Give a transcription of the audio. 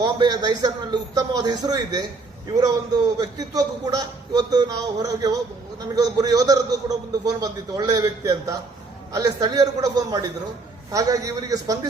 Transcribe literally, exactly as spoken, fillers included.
ಬಾಂಬೆಯ ದೈಸರ್ನಲ್ಲಿ ಉತ್ತಮವಾದ ಹೆಸರು ಇದೆ. ಇವರ ಒಂದು ವ್ಯಕ್ತಿತ್ವಕ್ಕೂ ಕೂಡ ಇವತ್ತು ನಾವು ಹೊರಗೆ ಹೋ- ನನಗೆ ಒಬ್ಬರು ಯೋಧರದ್ದು ಕೂಡ ಒಂದು ಫೋನ್ ಬಂದಿತ್ತು, ಒಳ್ಳೆಯ ವ್ಯಕ್ತಿ ಅಂತ. ಅಲ್ಲಿ ಸ್ಥಳೀಯರು ಕೂಡ ಫೋನ್ ಮಾಡಿದ್ರು. ಹಾಗಾಗಿ ಇವರಿಗೆ ಸ್ಪಂದಿಸಿ.